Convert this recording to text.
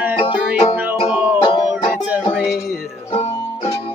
a dream no more, it's a real.